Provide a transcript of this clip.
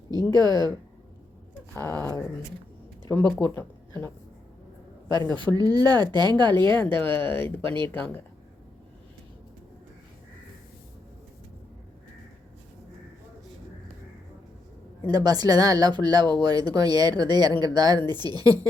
இங்கே ரொம்ப கூட்டம். ஆனால் பாருங்கள், ஃபுல்லாக தேங்காயிலேயே அந்த இது பண்ணியிருக்காங்க. இந்த பஸ்ஸில் தான் எல்லாம் ஃபுல்லாக ஒவ்வொரு இதுக்கும் ஏறுறது இறங்குறதா இருந்துச்சு.